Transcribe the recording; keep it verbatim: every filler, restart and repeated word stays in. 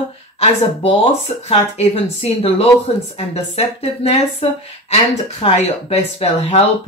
Als een boss gaat even zien de leugens en deceptiveness en ga je best wel helpen.